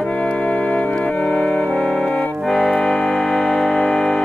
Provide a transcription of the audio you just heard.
(no speech)